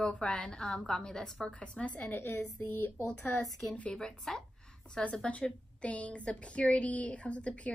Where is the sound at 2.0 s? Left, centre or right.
Left.